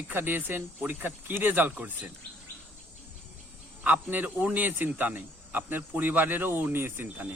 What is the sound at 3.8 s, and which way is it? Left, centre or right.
Speech, right.